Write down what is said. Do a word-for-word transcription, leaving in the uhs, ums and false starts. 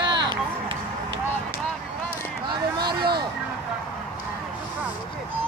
Bravo Mario!